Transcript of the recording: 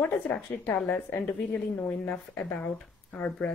What does it actually tell us, and do we really know enough about our breast?